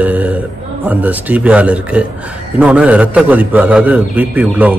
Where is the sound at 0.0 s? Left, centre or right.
Centre.